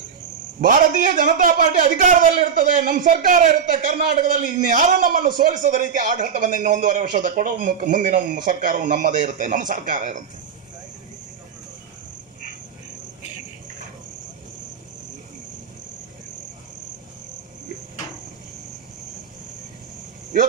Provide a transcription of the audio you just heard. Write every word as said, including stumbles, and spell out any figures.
ಭಾರತೀಯ ಜನತಾ ಪಾರ್ಟಿ ಅಧಿಕಾರದಲ್ಲಿರ್ತದೆ, ನಮ್ಮ ಸರ್ಕಾರ ಇರುತ್ತೆ ಕರ್ನಾಟಕದಲ್ಲಿ. ಇನ್ಯಾರೂ ನಮ್ಮನ್ನು ಸೋಲಿಸದ ರೀತಿ ಆಡಳಿತವನ್ನು ಇನ್ನು ಒಂದೂವರೆ ವರ್ಷದ ಕೊಡು, ಮುಂದಿನ ಸರ್ಕಾರವು ನಮ್ಮದೇ ಇರುತ್ತೆ, ನಮ್ಮ ಸರ್ಕಾರ ಇರುತ್ತೆ.